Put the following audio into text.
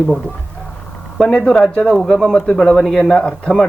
ಒಂದನೇದು ರಾಜ್ಯದ ಉಗಮ ಮತ್ತು ಬೆಳವಣಿಗೆಯನ್ನು ಅರ್ಥ.